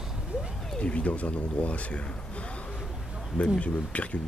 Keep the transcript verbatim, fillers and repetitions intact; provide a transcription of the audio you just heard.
Il vit dans un endroit, c'est même, c'est même pire qu'une.